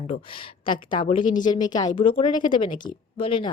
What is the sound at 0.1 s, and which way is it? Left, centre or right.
A woman's voice, left.